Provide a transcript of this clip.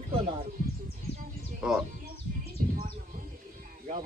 Canário. Ó. Já.